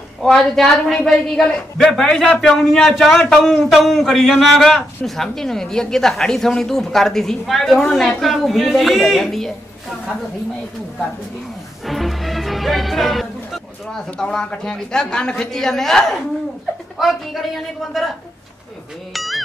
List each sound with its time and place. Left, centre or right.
0.2 s a man's voice: centre
11.8 s music: centre
14.1 s a man's voice: centre
19.1 s speech: centre